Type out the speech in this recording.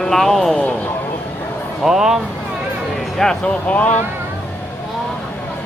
เรา พร้อม ย่าโซพร้อม